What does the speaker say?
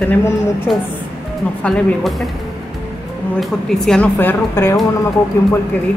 Tenemos muchos, nos sale bigote. Como dijo Tiziano Ferro, creo, no me acuerdo quién fue el que dijo.